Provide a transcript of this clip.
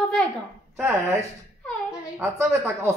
Cześć! Hej. A co wy tak